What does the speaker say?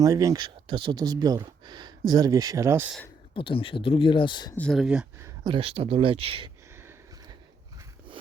Największe, te co do zbioru. Zerwie się raz, potem się drugi raz zerwie, reszta doleci.